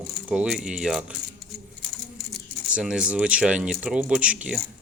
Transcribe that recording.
Коли і як. Це незвичайні трубочки.